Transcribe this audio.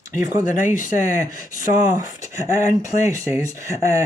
You've got the nice soft, in places,